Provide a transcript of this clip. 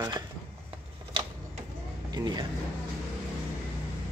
Ini ya.